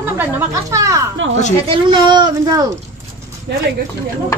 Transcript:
Cái lúc nào bây giờ.